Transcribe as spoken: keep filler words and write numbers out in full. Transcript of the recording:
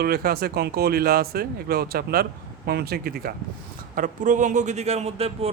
লেখা আছে, কঙ্কলীলা আছে, এগুলো হচ্ছে আপনার ময়মনসিংহ গীতিকা। আর পূর্ববঙ্গ গীতিকার মধ্যে।